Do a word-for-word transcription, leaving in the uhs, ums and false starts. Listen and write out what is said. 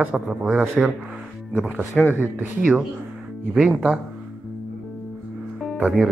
Para poder hacer demostraciones de tejido y venta. También.